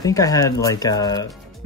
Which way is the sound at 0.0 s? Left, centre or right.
Centre.